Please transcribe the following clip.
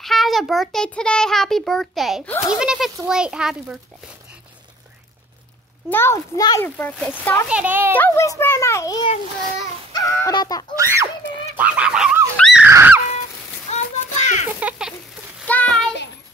Has a birthday today, happy birthday. Even if it's late, happy birthday. No, it's not your birthday. Stop. Yes, it is. Don't whisper in my ear about that. Guys.